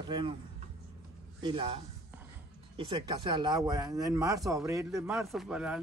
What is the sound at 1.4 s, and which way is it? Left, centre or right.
Speech, centre.